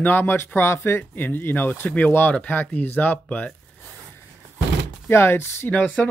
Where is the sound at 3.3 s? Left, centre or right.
Centre.